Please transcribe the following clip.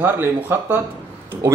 لي مخطط.